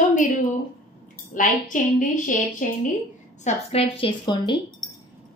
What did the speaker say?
మీరు లైక్ చేయండి, షేర్ చేయండి, సబ్స్క్రైబ్ చేసుకోండి.